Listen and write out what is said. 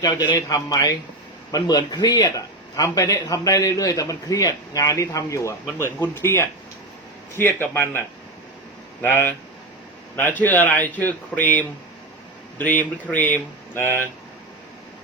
เจ้าจะได้ทำไหม มันเหมือนเครียดอ่ะทำไปได้ทำได้เรื่อยๆแต่มันเครียดงานที่ทำอยู่อ่ะ มันเหมือนคุณเครียด เครียดกับมันอ่ะ นะ นะชื่ออะไรชื่อครีมดรีมหรือครีมนะ